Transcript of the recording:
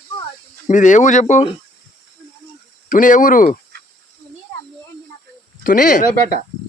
మీది ఏ ఊరు చెప్పు? తుని ఏ ఊరు? తుని. పేట.